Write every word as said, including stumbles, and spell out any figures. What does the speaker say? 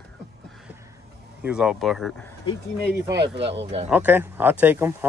He was all butthurt. eighteen eighty-five for that little guy. Okay, I'll take him.